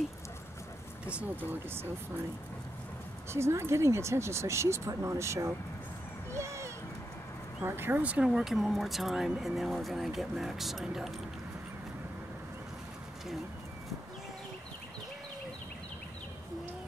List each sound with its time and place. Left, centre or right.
1.1 s speech: right
3.3 s speech: right
6.3 s a sound: right
7.6 s speech: right
8.0 s speech: centre
8.3 s speech: centre